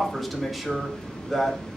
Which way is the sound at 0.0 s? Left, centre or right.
Centre.